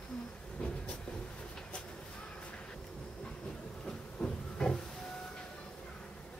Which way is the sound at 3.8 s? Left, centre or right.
Centre.